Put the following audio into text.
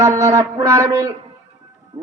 আল্লাহ রাব্বুল আলামিন।